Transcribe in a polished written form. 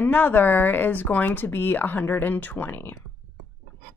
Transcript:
Another is going to be 120.